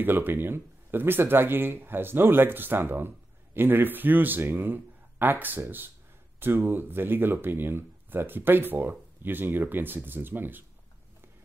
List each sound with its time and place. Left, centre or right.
0.0 s speech: right